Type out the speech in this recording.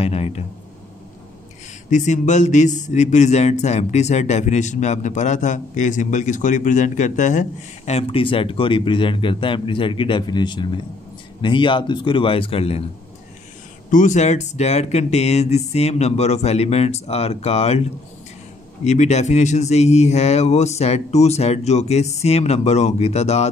Finite है। The symbol this represents empty set. Definition में आपने पढ़ा था कि ये सिंबल किसको रिप्रेजेंट करता है, एम्प्टी सेट को रिप्रेजेंट करता है, एम्प्टी सेट की डेफिनेशन में। नहीं याद तो इसको रिवाइज कर लेना। Two sets that contain the same number of elements are called, ये भी डेफिनेशन से ही है, वो set to set जो कि सेम नंबर होंगी, तादाद।